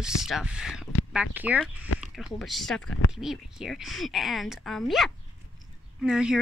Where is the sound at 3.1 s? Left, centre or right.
Centre.